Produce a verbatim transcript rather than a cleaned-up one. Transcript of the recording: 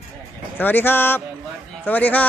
สวัสดีครับ สวัสดีครับ